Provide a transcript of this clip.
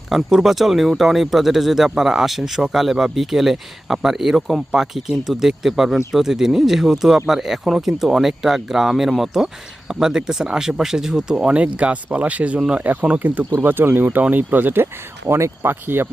কারণ Purbachal new town এই প্রজেক্টে যদি আপনারা আসেন সকালে বা বিকেলে, আপনার এরকম পাখি কিন্তু দেখতে পারবেন প্রতিদিনই। যেহেতু আপনার এখনও কিন্তু অনেকটা গ্রামের মতো, আপনারা দেখতেছেন আশেপাশে যেহেতু অনেক গাছপালা, সেজন্য এখনও কিন্তু পূর্বাচল নিউ টাউন এই প্রজেক্টে অনেক পাখি।